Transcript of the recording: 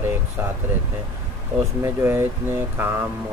एक साथ रहते हैं, तो उसमें जो है इतने काम।